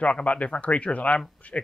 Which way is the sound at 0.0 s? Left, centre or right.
Left.